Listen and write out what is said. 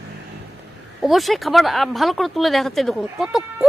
অবশ্যই খাবার ভালো করে তুলে দেখাচ্ছে। দেখুন কত।